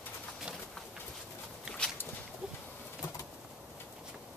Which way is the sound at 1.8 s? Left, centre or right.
Centre.